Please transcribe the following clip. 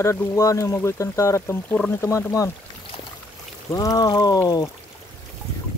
Ada dua nih mobil tentara tempur nih teman-teman. Wow.